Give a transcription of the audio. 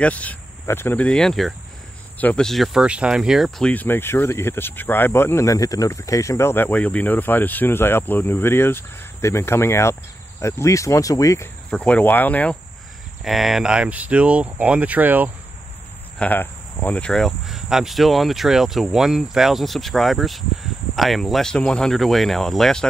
Guess that's going to be the end here. So if this is your first time here, please make sure that you hit the subscribe button and then hit the notification bell. That way you'll be notified as soon as I upload new videos. They've been coming out at least once a week for quite a while now. And I'm still on the trail. On the trail. I'm still on the trail to 1,000 subscribers. I am less than 100 away now. Last I